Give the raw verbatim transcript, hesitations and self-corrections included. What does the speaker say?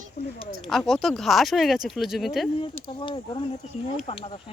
আর কত ঘাস হয়ে গেছে ফুলের জমিতে। সবাই গরমে নিয়ে নিয়েই পান্না।